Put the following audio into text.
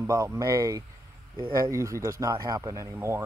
About May, it usually does not happen anymore.